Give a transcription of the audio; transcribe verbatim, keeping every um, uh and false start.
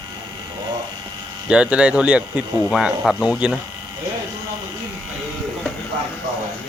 เดี๋ยวจะได้โทรเรียกพี่ปู่มาผัดหนูกินนะ เออทุกน้องมืออื่นไป บ้านต่อ